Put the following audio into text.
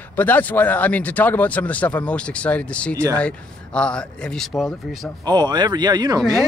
But that's what I mean, to talk about some of the stuff I'm most excited to see tonight. Have you spoiled it for yourself? Oh, yeah, you know me.